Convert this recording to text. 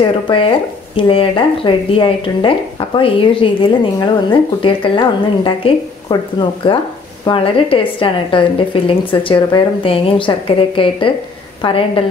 ചെറുപയർ ഇലയട റെഡി ആയിട്ടുണ്ട്. അപ്പോൾ ഈ ഒരു രീതിയിൽ നിങ്ങൾ ഒന്ന് കുട്ടികൾക്കെല്ലാം ഒന്ന് ഉണ്ടാക്കി കൊടുത്തു നോക്കുക. വളരെ ടേസ്റ്റാണ് കേട്ടോ ഇതിന്റെ ഫില്ലിങ്സ്. ചെറുപയറും തേങ്ങയും ശർക്കരയൊക്കെ ആയിട്ട് പറയണ്ടല്ലോ.